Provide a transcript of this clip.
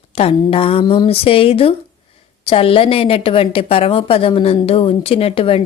తండామం చేదు చల్లనైనటువంటి పరమపదమునందు ఉంచినటువంటి.